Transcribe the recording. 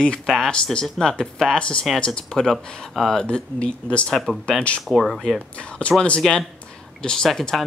The fastest, if not the fastest handset to put up this type of bench score here. Let's run this again, just a second time.